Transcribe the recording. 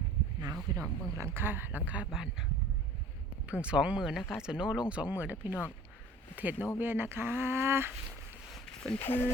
หนาวพี่น้องเบิ่งหลังคาหลังคาบ้าน เพิ่ง2 มื้อนะคะ snow ลง2 มื้อเด้อพี่น้อง ประเทศนอร์เวย์นะคะ เพื่